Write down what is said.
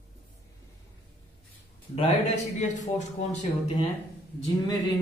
Dry deciduous forest कौन से होते हैं? जिनमें रेन